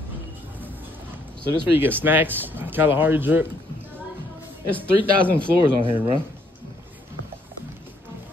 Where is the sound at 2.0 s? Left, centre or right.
Centre.